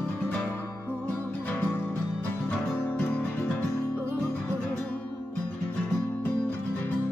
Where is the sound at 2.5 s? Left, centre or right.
Centre.